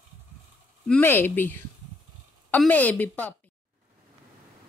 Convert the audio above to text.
Maybe. Maybe, puppy.